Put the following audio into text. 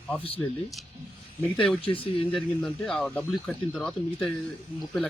ఆఫీస్లో వెళ్ళి మిగతా వచ్చేసి ఏం జరిగిందంటే ఆ డబ్బులు కట్టిన తర్వాత మిగతా 30 లక్షలు.